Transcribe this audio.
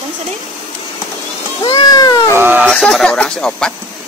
Sabaraha orang sih? Opat.